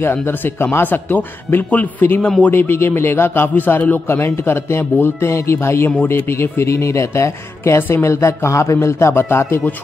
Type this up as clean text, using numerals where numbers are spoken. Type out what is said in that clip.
के अंदर से कमा सकते हो। बिल्कुल फ्री में मोड एपीके मिलेगा। काफी सारे लोग कमेंट करते हैं, बोलते हैं कि भाई ये mode APK free नहीं रहता है, कैसे मिलता है, कहाँ पे मिलता है, बताते कुछ।